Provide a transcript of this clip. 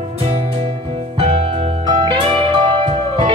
(no speech)